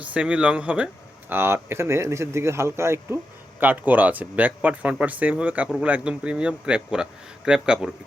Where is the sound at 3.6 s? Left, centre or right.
Right.